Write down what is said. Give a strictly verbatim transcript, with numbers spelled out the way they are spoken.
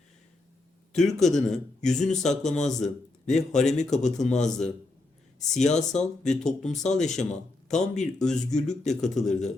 Türk kadını yüzünü saklamazdı ve hareme kapatılmazdı. Siyasal ve toplumsal yaşama tam bir özgürlükle katılırdı.